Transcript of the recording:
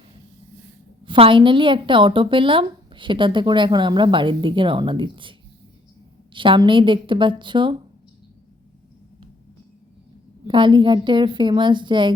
Finally একটা auto পেলাম, সেটাতে করে এখন আমরা বাড়ির দিকে রওনা দিচ্ছি। সামনেই দেখতে পাচ্ছ কালীঘাটের ফেমাস জায়গা।